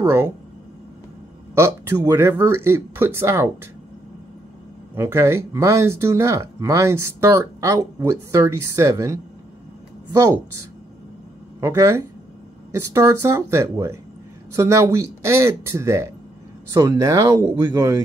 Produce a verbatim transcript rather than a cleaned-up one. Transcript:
Up to whatever it puts out. Okay, mines do not. Mine start out with thirty-seven volts. Okay, it starts out that way. So now we add to that. So now what we're going